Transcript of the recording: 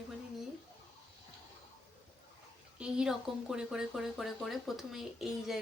নিয়ে এই রকম করে করে করে করে করে প্রথমে এই জায়গা।